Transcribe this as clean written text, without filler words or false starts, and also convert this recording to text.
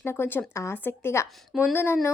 కొంచెం ఆసక్తిగా. ముందు నన్ను.